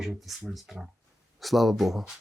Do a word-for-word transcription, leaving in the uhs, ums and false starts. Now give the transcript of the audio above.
Свою справу. Слава Богу.